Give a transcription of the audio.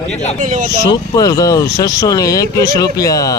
Super ઘઉં 621 રૂપિયા.